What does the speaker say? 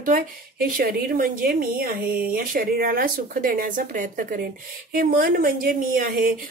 हे शरीर म्हणजे मी आहे, या शरीराला सुख देण्याचा प्रयत्न करेन. हे मन म्हणजे मी आहे.